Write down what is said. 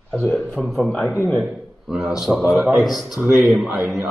Also vom eigentlich nicht. Ja, hast du gerade extrem.